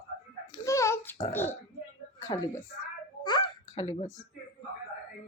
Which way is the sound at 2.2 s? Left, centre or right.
Centre.